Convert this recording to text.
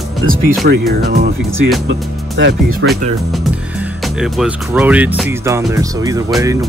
This piece right here, I don't know if you can see it, but that piece right there, it was corroded, seized on there. So either way, no